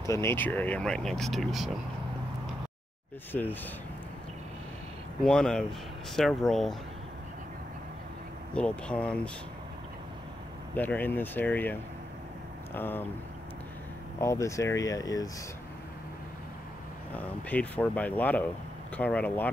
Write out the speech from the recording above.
The nature area I'm right next to. So this is one of several little ponds that are in this area. All this area is paid for by Lotto, Colorado.